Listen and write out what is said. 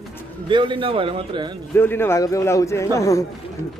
बेहुली नभएर मात्रै होइन। बेहुली नभएको बेहुला ऊ चाहिँ होइन।